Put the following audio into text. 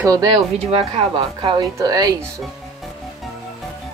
Que eu der, o vídeo vai acabar. Então é isso.